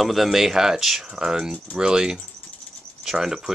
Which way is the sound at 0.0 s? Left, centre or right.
Centre.